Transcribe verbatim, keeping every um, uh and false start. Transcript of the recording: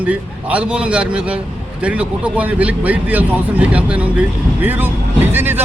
ఆదిమూలం గారి మీద జరిగిన కుట్రకోణాన్ని వెలికి బయట తీయాల్సిన అవసరం మీకు ఎంతైనా ఉంది. మీరు నిజ నిజ.